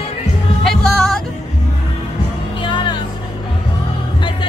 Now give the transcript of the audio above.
Hey vlog! Kiana, I said